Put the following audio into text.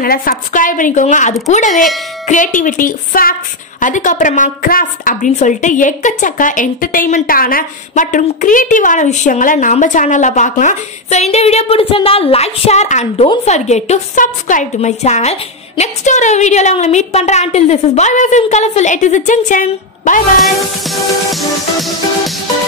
சேனலை சப்ஸ்கிரைப் பண்ணிக்கோங்க. அது கூடவே கிரியேட்டிவிட்டி, ஃபேக்ட்ஸ், அதுக்கப்புறமா கிராஃப்ட் அப்படின்னு சொல்லிட்டு எக்கச்சக்க என்டர்டெயின்மெண்ட்டான மற்றும் கிரியேட்டிவான விஷயங்களை நம்ம சேனலில் பார்க்கலாம். ஸோ இந்த வீடியோ பிடிச்சிருந்தா like, share and don't forget to subscribe to my channel. Next ஒரு வீடியோவில் உங்களை மீட் பண்ணுறேன். Until this is bye bye from Colourful. It is junction. Bye bye.